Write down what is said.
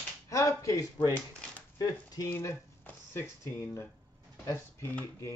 Half case break, 15-16 SP Game.